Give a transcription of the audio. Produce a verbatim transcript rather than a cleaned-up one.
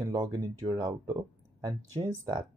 Can log in into your router and change that.